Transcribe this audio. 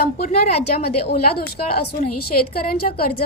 संपूर्ण राज्यामध्ये ओला दुष्काळ असूनही शेतकऱ्यांच्या कर्ज.